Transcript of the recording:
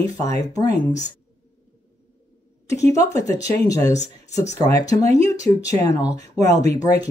Brings. To keep up with the changes, subscribe to my YouTube channel, where I'll be breaking